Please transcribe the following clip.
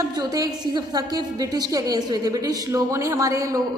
जो थे सबके ब्रिटिश के अगेंस्ट हुए थे। ब्रिटिश लोगों ने हमारे